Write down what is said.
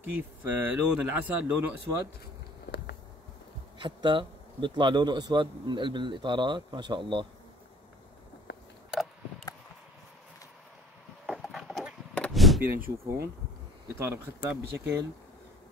كيف لون العسل لونه أسود، حتى بيطلع لونه أسود من قلب الاطارات ما شاء الله. فينا نشوف هون إطار مختم بشكل.